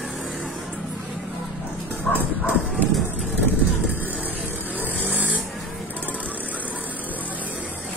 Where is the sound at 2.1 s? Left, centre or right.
Centre.